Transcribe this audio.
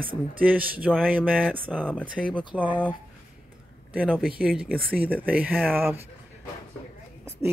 Some dish drying mats, a tablecloth. Then over here you can see that they have